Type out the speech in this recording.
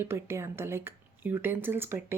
పెట్టే అంత like utensils పెట్టే.